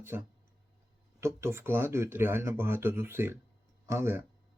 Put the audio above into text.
Тобто вкладають реально багато зусиль. Але